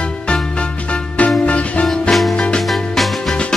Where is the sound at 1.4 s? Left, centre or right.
Left.